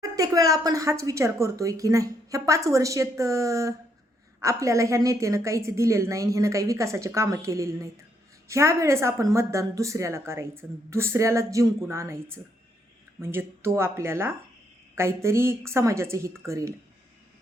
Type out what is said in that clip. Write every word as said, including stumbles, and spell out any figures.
प्रत्येक वेळा आपण हाच विचार करतोय की नाही, ह्या पाच वर्षात अं, आपल्याला ह्या नेत्यानं काहीच दिलेलं नाही आणि ह्यानं काही विकासाचे कामं केलेली नाहीत. ह्या वेळेस आपण मतदान दुसऱ्याला करायचं, दुसऱ्याला जिंकून आणायचं, म्हणजे तो आपल्याला काहीतरी समाजाचं हित करेल.